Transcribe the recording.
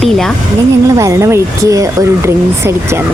കിട്ടിയില്ല. പിന്നെ ഞങ്ങൾ വരണ വഴിക്ക് ഒരു ഡ്രിങ്ക്സ് അടിക്കാമെന്ന്.